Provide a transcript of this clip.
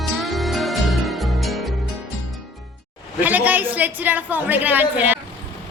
Hello guys, ലച്ചുരാണ് phone വിളിക്കണ കാണിച്ചു തരാം.